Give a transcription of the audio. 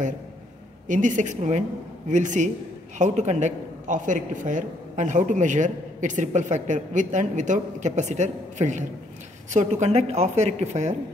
In this experiment, we will see how to conduct half wave rectifier and how to measure its ripple factor with and without capacitor filter. So to conduct half wave rectifier,